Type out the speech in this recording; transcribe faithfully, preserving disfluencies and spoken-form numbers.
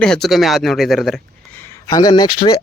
ಹೆಚ್ಚು ಕಮ್ಮಿ ಆದ್ ನೋಡ್ರಿ ಇದ್ರದ್ದು ರೀ. ಹಂಗೆ ನೆಕ್ಸ್ಟ್ ರೀ.